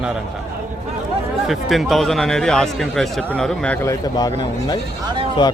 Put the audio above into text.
అన్నారంట. 15,000 అనేది asking price చెప్పినారు. మేకలు అయితే బాగానే ఉన్నాయి. సో.